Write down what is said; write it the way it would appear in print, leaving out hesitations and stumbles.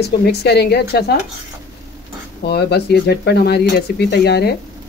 इसको मिक्स करेंगे अच्छा सा और बस ये झटपट हमारी रेसिपी तैयार है।